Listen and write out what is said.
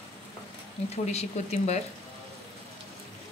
आणि थोडीशी कोथिंबीर.